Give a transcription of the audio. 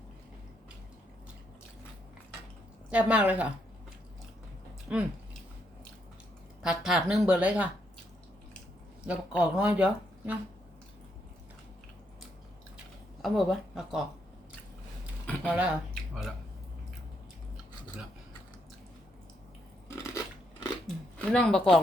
แซ่บมากเลยค่ะ ผักถาดนึงเบิดเลยค่ะ เดี๋ยวประกอบน้อยเดี๋ยวนะ เอาเบิดปะประกอบ พอแล้วเหรอ พอแล้ว อิ่มแล้ว นี่นั่งประกอบ